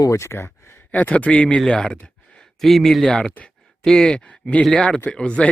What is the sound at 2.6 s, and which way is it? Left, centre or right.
Speech, centre.